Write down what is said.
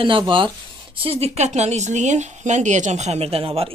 Nə var? Siz diqqətlə izləyin, mən deyəcəm xəmirdə nə var.